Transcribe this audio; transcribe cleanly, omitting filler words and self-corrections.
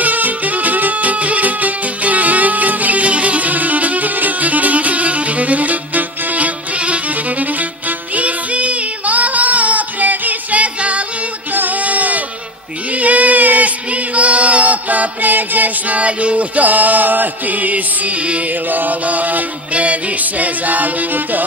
Ti si lolo previše zaluto, piješ pivo pa pređeš na ljuto, ti si lolo previše zaluto.